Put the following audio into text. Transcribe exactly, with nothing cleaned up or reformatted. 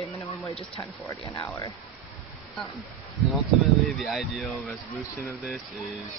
Minimum wage is ten forty an hour. Um, And ultimately, the ideal resolution of this is